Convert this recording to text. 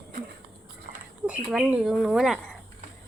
เห็นมันอยู่ตรงนู้นอ่ะ